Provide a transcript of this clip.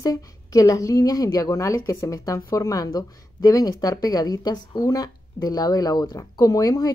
Que las líneas en diagonales que se me están formando deben estar pegaditas una del lado de la otra. Como hemos